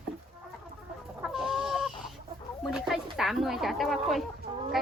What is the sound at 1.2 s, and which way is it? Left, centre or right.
Chicken, centre.